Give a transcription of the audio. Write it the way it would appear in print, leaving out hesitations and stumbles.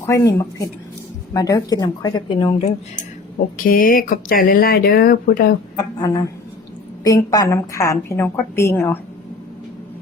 ค่อยมีมักเผ็ด มาเด้อกินนำค่อยเด้อพี่น้องเด้อ โอเค ขอบใจหลายๆเด้อผู้ใดครับอันนะ ปิ้งปลาน้ำขานพี่น้องก็ปิ้งเอา